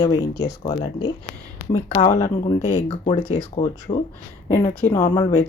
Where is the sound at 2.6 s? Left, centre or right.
Left.